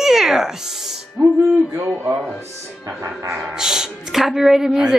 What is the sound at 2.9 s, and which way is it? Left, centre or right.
Speech, right.